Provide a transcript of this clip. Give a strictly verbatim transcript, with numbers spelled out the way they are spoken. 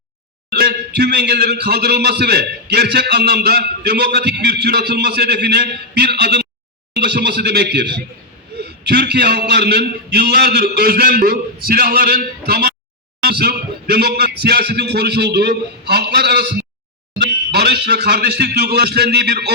tüm engellerin kaldırılması ve gerçek anlamda demokratik bir tür atılması hedefine bir adım taşınması demektir. Türkiye halklarının yıllardır özlem bu silahların tamamen demokratik siyasetin konuşulduğu, halklar arasında barış ve kardeşlik duyguları güçlendiği bir